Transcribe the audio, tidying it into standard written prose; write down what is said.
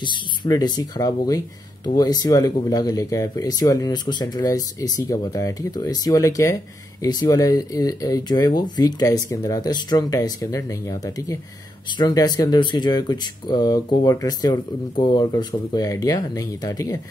Split AC ख़राब हो गई, तो वो एसी वाले को बुला के लेकर आया। फिर एसी वाले ने उसको सेंट्रलाइज एसी का बताया, ठीक है। तो एसी वाला क्या है, एसी वाला जो है वो वीक टाइज के अंदर आता है, स्ट्रॉन्ग टाइज के अंदर नहीं आता, ठीक है। स्ट्रॉन्ग टाइज के अंदर उसके जो है कुछ को वर्कर्स थे और उनको वर्कर्स को भी कोई आइडिया नहीं था, ठीक है।